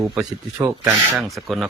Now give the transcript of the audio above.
ประสิทธิโชคการช่างสกลน